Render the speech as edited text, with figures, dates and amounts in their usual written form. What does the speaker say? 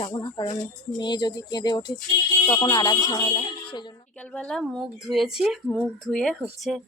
যাবো না, কারণ মেয়ে যদি কেঁদে ওঠে তখন আর এক ঝামেলা। সেজন্য বিকালবেলা মুখ ধুয়েছি, মুখ ধুয়ে হচ্ছে।